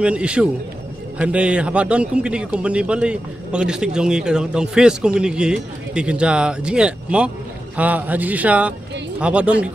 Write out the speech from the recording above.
Issue. Hynrei haba don kum kine ki company balei ba ka district jong ngi ka dang face kum kine ki kynja jingeh mo. Ha jingshisha haba don ki.